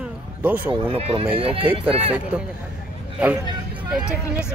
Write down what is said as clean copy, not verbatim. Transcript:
Dos o uno promedio, ok, perfecto. Este fin de